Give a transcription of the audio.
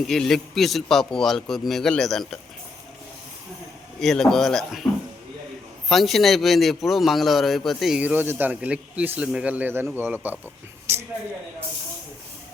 Leg పీసులు పాపం వాళ్ళకు మిగలలేదంట. వీళ్ళ గోల. ఫంక్షన్ అయిపోయింది ఎప్పుడు, మంగళవారం అయిపోతే ఈరోజు దానికి లెగ్ పీసులు మిగలలేదని గోల పాపం.